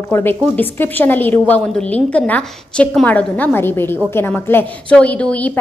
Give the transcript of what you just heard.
ನೋಡ್ಕೊಳ್ಬೇಕು. ಡಿಸ್ಕ್ರಿಪ್ಷನಲ್ಲಿ ಇರುವ ಒಂದು ಲಿಂಕನ್ನು ಚೆಕ್ ಮಾಡೋದನ್ನ ಮರಿಬೇಡಿ, ಓಕೆನಾ ಮಕ್ಕಳೇ? ಸೊ ಇದು ಈ.